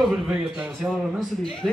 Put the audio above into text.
Over vegetarisch. Ja, er waren mensen die